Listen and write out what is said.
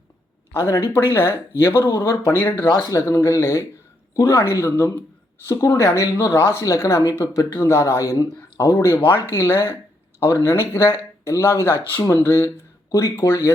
அதன் அடிப்படையில் எவர் ஒருவர் 12 ராசி லக்னங்களிலே குரு அணியிலிருந்தும் சுக்கிரனுடைய அணியிலிருந்தும் ராசி லக்கண அமைப்பை பெற்றிருந்தாராயின் அவருடைய வாழ்க்கையில் அவர் நினைக்கிற எல்லாவித அச்சீவ்மெண்ட்டு, குறிக்கோள்.